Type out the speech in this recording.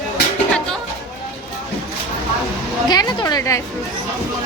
खातो, घ्या ना थोडं ड्रायफ्रुट्स.